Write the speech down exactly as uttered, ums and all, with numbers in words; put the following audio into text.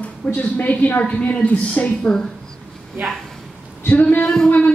Which is making our community safer. Yeah. To the men and women.